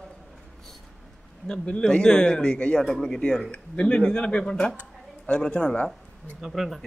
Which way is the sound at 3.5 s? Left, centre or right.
Left.